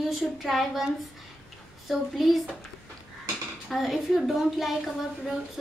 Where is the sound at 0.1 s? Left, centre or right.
Centre.